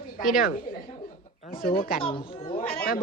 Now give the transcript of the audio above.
พี่น้อง เอาสู้กัน มา